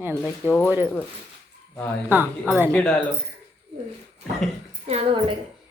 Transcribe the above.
എന്തൊക്കെയോ ഒരു ഇത്. ആ, അതന്നെ. ഇടാലോ. ഞാൻ കൊണ്ടുപോയി.